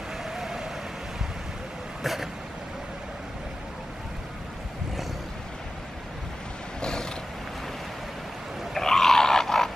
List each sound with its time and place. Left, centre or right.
0.2 s vehicle: centre
6.8 s a sound: centre
8.7 s roar: centre